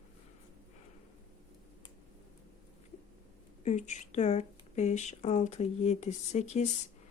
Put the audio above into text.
3, 4, 5, 6, 7, 8.